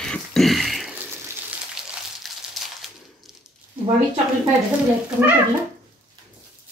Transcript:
वावी chocolate पाहिजे, तुला कमी पडलं.